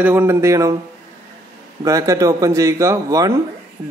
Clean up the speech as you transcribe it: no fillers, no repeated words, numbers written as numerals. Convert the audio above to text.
ആയതുകൊണ്ട് എന്ത് ചെയ്യണം? ബ്രാക്കറ്റ് ഓപ്പൺ ചെയ്യുക, 1.